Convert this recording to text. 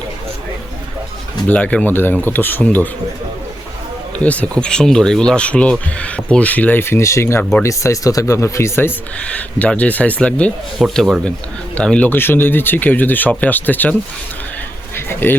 ব্ল্যাকের মধ্যে দেখেন কত সুন্দর, ঠিক আছে, খুব সুন্দর। এগুলো আসলে কাপড় সেলাই ফিনিশিং আর বডির সাইজ তো থাকবে আপনার ফ্রি সাইজ, যার যে সাইজ লাগবে পড়তে পারবেন। তা আমি লোকেশন দিয়ে দিচ্ছি, কেউ যদি শপে আসতে চান এই।